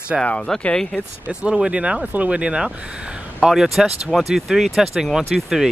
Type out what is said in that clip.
Sounds. Okay, it's a little windy now. It's a little windy now. Audio test, 1, 2, 3, testing, 1, 2, 3.